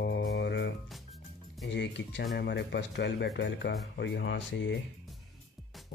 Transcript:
और ये किचन है हमारे पास 12 बाय 12 का, और यहाँ से ये।